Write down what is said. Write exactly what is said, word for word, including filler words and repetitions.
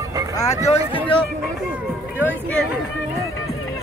हाँ, दो इसके, दो दो इसके।